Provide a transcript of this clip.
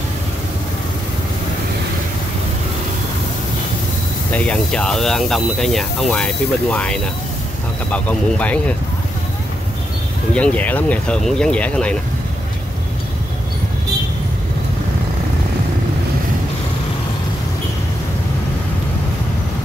Đây gần chợ An Đông cả nhà, ở ngoài phía bên ngoài nè, các bà con muốn bán ha. Cũng vắng vẻ lắm, ngày thường cũng vắng vẻ cái này nè.